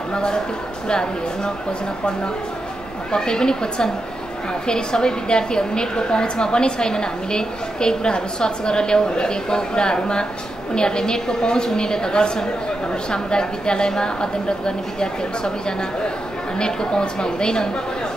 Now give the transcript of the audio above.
घरमा गएर त्यो कुराहरू हेर्न, खोज्न, पढ्न पक्कै पनि खोज्छन्। फेरि सबै विद्यार्थीहरू नेटको पहुँचमा पनि छैनन्। हामीले केही कुराहरू सर्च गरेर ल्याऊ भनेर दिएको कुराहरूमा उनीहरूले नेटको पहुँच हुनेले त गर्छन्। हाम्रो सामुदायिक विद्यालयमा अध्ययनरत गर्ने विद्यार्थीहरू सबैजना नेटको पहुँचमा हुँदैनन्।